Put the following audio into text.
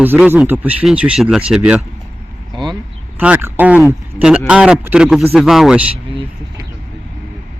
Zrozum to, poświęcił się dla ciebie. On? Tak, on, ten Arab, którego wyzywałeś. Wy nie jesteście tacy źli.